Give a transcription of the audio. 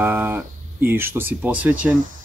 I što si posvećen.